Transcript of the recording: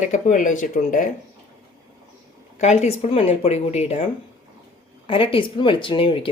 അര കപ്പ് വെള്ളം ഒഴിച്ചിട്ടുണ്ട്. 1/4 ടീസ്പൂൺ മഞ്ഞൾപ്പൊടി കൂടി ഇടാം. അര ടീസ്പൂൺ വെളിച്ചെണ്ണ ഒഴിക്കാം.